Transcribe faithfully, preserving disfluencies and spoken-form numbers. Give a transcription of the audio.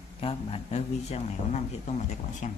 Các bạn ơi, video ngày hôm nay sẽ tôi mà cho các bạn xem.